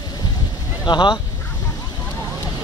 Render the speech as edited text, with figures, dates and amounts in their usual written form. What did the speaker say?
Aha.